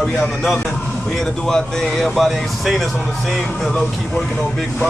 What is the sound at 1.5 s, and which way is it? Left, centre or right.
Speech, centre.